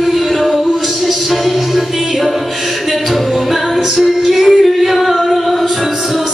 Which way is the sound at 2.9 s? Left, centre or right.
Centre.